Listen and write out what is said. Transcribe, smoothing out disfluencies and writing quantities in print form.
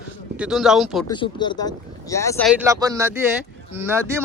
तिथून जाऊन फोटोशूट करतात. या साईडला पण नदी आहे. नदी.